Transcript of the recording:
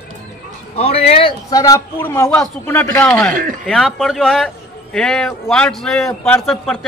और ये सदापुर महुआ सुकनट गांव है। यहाँ पर जो है ये वार्ड से पार्षद।